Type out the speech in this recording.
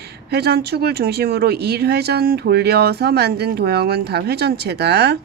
회전축을 중심으로 1회전 돌려서 만든 도형은 다 회전체다.